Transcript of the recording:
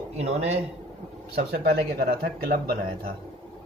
इन्होंने सबसे पहले क्या करा था, क्लब बनाया था।